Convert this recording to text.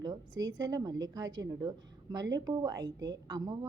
శ్రీశైల మల్లికార్జునుడు మల్లెపువ్వు అయితే అమ్మవారు.